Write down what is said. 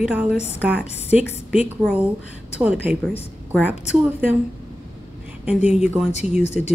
$3 Scott 6 big roll toilet papers. Grab two of them, and then you're going to use the